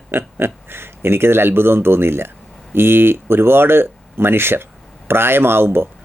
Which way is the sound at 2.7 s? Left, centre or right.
Right.